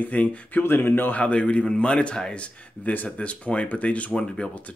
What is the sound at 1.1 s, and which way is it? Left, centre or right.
Speech, left.